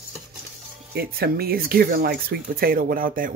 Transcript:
It, to me, is giving like sweet potato without that